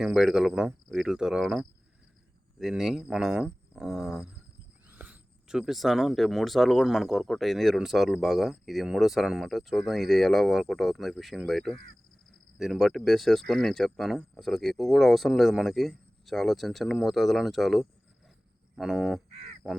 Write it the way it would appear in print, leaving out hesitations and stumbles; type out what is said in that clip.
బయట కలపడం, వీటితో రావడం. దీన్ని మనం చూపిస్తాను. అంటే 3 సార్లు కూడా మనకు వర్కౌట్ అయింది, 2 సార్లు బాగా, ఇది మూడోసారి అనమాట. చూద్దాం ఇది ఎలా వర్కౌట్ అవుతుంది ఫిషింగ్ బయట. దీన్ని బట్టి బేస్ చేసుకొని నేను చెప్తాను. అసలు ఎక్కువ కూడా అవసరం లేదు మనకి, చాలా చిన్న చిన్న మోతాదులోనే చాలు. మనం 1.